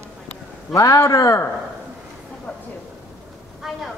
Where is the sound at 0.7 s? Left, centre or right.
Left.